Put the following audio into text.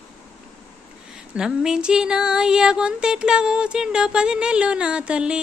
నమ్మించిన అయ్య గొంతెట్లా కోసిండో 10 నెలలు నా తల్లి.